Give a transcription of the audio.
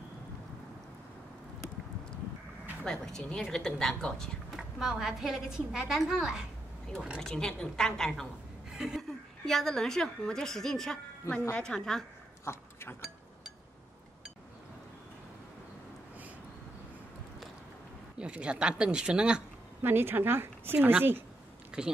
乖乖，今天这个炖蛋高级。妈，我还配了个青菜蛋汤来。哎呦，那今天跟蛋干上了。鸭子冷手，我们就使劲吃。妈，你来尝尝。好，尝尝。哟，这个小蛋炖的熏嫩啊！妈，你尝尝，行不行？可行。